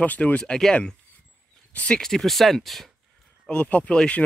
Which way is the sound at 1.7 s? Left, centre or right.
Left.